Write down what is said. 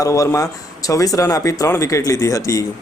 ઓવરમાં 26 રન આપી 3 વિકેટ લીધી હતી.